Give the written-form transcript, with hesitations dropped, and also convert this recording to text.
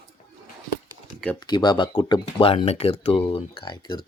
गपकी बाबा, कुठं भांडणं करतो आणि काय करतो.